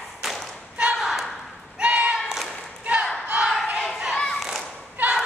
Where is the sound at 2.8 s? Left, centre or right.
Right.